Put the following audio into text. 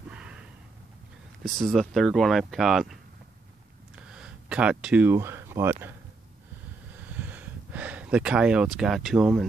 This is the third one I've caught. Caught two, but the coyotes got to them and